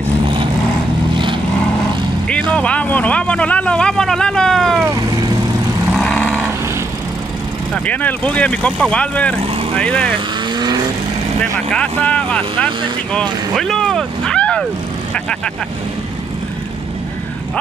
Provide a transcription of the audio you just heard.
Y nos vámonos, vámonos Lalo, vámonos Lalo. También el buggy de mi compa Walber, ahí de Macasa, bastante chingón. ¡Oílos! ¡Ah!